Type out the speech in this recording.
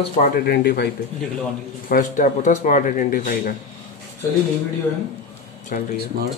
Smart identify पे लिख लो। First step होता है स्मार्ट आइडेंटिफाई का। चलिए नई वीडियो है, चल रही है। स्मार्ट।